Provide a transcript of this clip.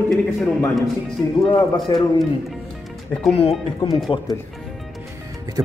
Tiene que ser un baño, sí, sin duda va a ser un... Es como un hostel. Este